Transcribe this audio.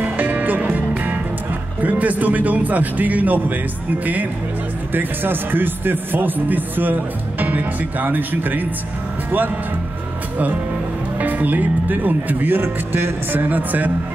Könntest du mit uns ein Stiegl nach Westen gehen? Texasküste fast bis zur mexikanischen Grenze. Dort lebte und wirkte seinerzeit.